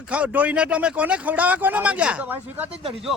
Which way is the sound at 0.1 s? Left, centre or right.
Centre.